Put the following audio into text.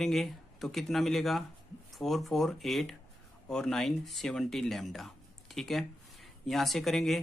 तो कितना मिलेगा, 448 और 970 लैम्डा, ठीक है। यहाँ से करेंगे।